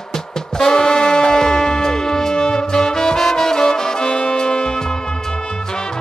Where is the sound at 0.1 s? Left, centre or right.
Centre.